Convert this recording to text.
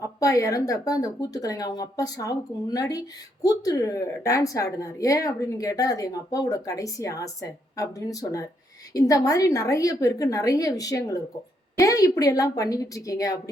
அப்பா இறந்தப்ப அந்த கூத்து கலைஞர் அவங்க அப்பா சாவுக்கு முன்னாடி கூத்து டான்ஸ் ஆடினார். ஏன் அப்படின்னு கேட்டால், அது எங்கள் அப்பாவோட கடைசி ஆசை அப்படின்னு சொன்னார். இந்த மாதிரி நிறைய பேருக்கு நிறைய விஷயங்கள் இருக்கும். ஏன் இப்படியெல்லாம் பண்ணிக்கிட்டு இருக்கீங்க?